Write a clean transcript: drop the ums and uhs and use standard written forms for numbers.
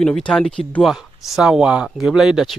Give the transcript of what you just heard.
Bino bitandikiddwa ssaawa ng'ebulayo eddakiika.